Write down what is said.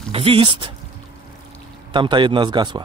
Gwizd! Tamta jedna zgasła.